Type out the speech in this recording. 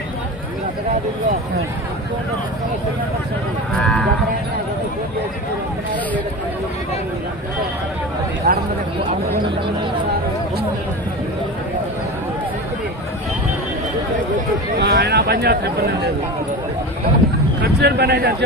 ఆయన పని చేస్తారు, ఇబ్బంది లేదు. ఖర్చు లేని పని అయితే.